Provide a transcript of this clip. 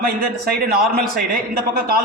இந்த side normal side, இந்த பக்கம் கால்.